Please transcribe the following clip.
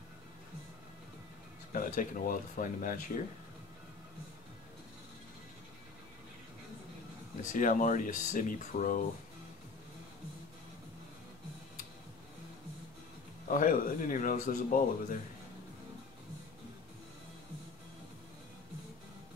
It's kind of taking a while to find a match here. You see, I'm already a semi-pro. Oh hey, I didn't even notice there's a ball over there.